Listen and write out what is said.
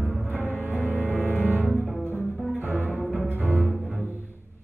(no speech)